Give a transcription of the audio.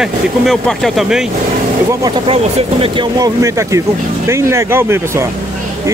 E comer o pastel também. Eu vou mostrar pra vocês como é que é o movimento aqui, viu? Bem legal mesmo, pessoal.